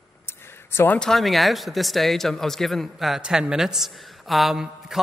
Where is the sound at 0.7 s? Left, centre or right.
Left.